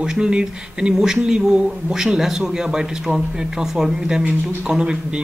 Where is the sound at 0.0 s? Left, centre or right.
Centre.